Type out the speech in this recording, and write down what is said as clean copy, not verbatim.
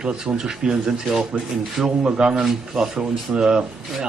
Situation zu spielen, sind sie auch mit in Führung gegangen. War für uns eine